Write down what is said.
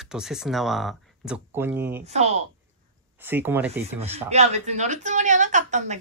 とセスナは続行に吸い込まれていきました。いや、別に乗るつもりはなかったんだ。